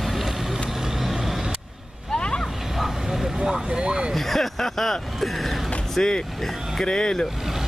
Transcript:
No te puedo creer. Sí, créelo.